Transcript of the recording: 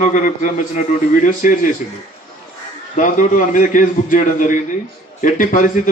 సంబంధించినటువంటి video share చేసిండు. దాంతో వాని మీద కేసు బుక్ చేయడం జరిగింది. ఎట్టి పరిస్థితులు.